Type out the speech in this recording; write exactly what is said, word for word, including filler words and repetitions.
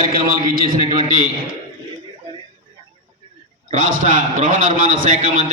కార్యక్రమాలకు ఇచ్చేసినటువంటి రాష్ట్ర గృహ నిర్మాణ శాఖ మంత్రి.